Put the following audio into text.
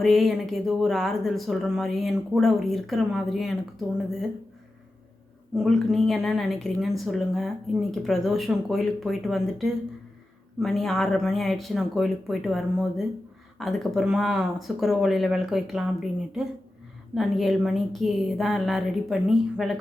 அவரே எனக்கு ஏதோ ஒரு ஆறுதல் சொல்கிற மாதிரியும் என் கூட அவர் இருக்கிற மாதிரியும் எனக்கு தோணுது. உங்களுக்கு நீங்கள் என்ன நினைக்கிறீங்கன்னு சொல்லுங்கள். இன்றைக்கி பிரதோஷம் கோயிலுக்கு போயிட்டு வந்துட்டு மணி 6:30 மணி ஆயிடுச்சு. நான் கோயிலுக்கு போயிட்டு வரும்போது அதுக்கப்புறமா சுக்கிர ஓலையில் விளக்கு வைக்கலாம் அப்படின்ட்டு நான் 7 மணிக்கு தான் எல்லாம் ரெடி பண்ணி விளக்கு.